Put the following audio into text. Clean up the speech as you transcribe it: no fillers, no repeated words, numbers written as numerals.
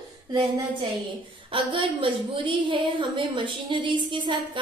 रहना चाहिए। अगर मजबूरी है, हमें मशीनरीज के साथ।